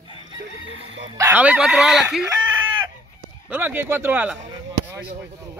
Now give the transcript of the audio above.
A ver, cuatro alas aquí. Pero aquí hay cuatro alas.